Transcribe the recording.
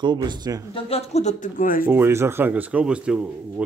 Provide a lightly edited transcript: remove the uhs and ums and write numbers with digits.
Области. Да откуда ты говоришь? Ой, из Архангельской области. Вот.